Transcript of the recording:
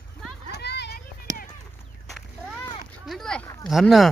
ہے نا۔